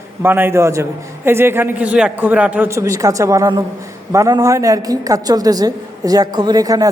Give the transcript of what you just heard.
বানাই দেওয়া যাবে। এই যে এখানে কিছু এক খোপের 18-24 কাঁচা বানানো হয় না আর কি, কাজ চলতেছে। এই যে এক খোপের এখানে।